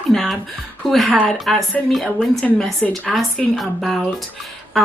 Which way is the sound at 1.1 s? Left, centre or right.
Centre.